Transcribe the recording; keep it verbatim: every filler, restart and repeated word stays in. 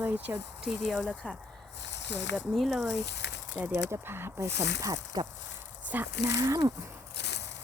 ยเชียวทีเดียวเลยค่ะ สวยแบบนี้เลย แต่เดี๋ยวจะพาไปสัมผัสกับ สระน้ำ